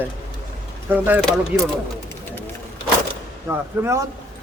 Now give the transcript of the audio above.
그런 다음에 발로 밀어 넣어요. 자, 그러면.